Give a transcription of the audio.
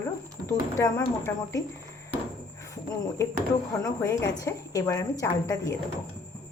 দুধটা আমার মোটামুটি একটু ঘন হয়ে গেছে, এবার আমি চালটা দিয়ে দেবো।